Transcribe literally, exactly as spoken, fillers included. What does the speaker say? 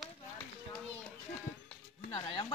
Benar, yang.